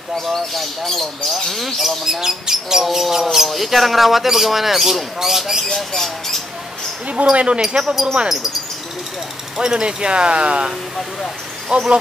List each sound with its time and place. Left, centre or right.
0.3 s speech: centre
2.0 s speech: centre
5.9 s speech: centre
7.3 s speech: right
7.8 s speech: centre
9.6 s speech: right
11.7 s speech: right